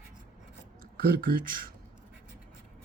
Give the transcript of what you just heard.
43.